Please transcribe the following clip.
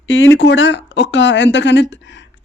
ఈయన కూడా ఒక ఎంతగానో.